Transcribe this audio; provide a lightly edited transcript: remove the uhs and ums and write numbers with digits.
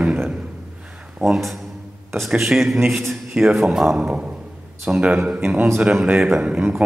Und das geschieht nicht hier vom Ambo, sondern in unserem Leben, im